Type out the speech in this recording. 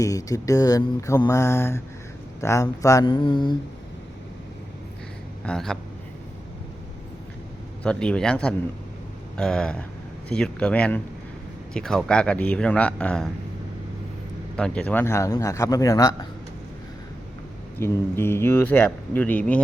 ที่เดินเข้ามา ตามฝัน ครับ สวัสดีไปยังท่าน ที่หยุดก็แม่น ที่เข้ากะก็ดีพี่น้องเนาะ ตั้งใจทำงานหาเงินหาคำเนาะพี่น้องเนาะ กินดีอยู่แซ่บ อยู่ดีมีแฮ